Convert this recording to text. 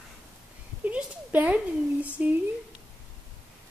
You just abandoned me, Sadie.